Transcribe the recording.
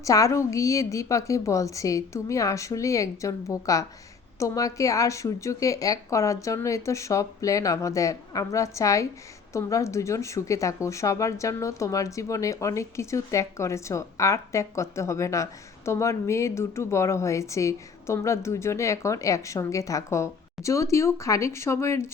চারু গিয়ে দীপাকে বলছে, তুমি আসলেই একজন বোকা, তোমাকে আর সূর্যকে এক করার জন্য এত সব প্ল্যান আমাদের। আমরা চাই তোমরা দুজন সুখে থাকো, সবার জন্য তোমার জীবনে অনেক কিছু ত্যাগ করেছো, আর ত্যাগ করতে হবে না। তোমার মেয়ে দুটো বড় হয়েছে, তোমরা দুজনে এখন একসঙ্গে থাকো। যদিও খানিক সময়ের।